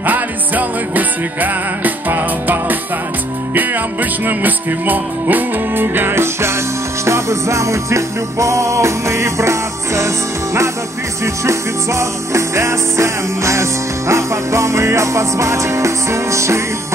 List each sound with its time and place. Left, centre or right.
0.0 s music: right
7.1 s music: right